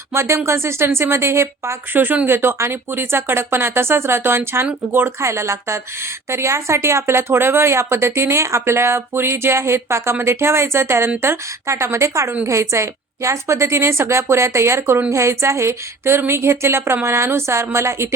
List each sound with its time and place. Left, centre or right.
0.1 s speech: right
1.9 s a woman's voice: right